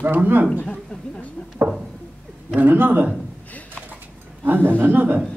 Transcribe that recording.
Note. Then another. And then another.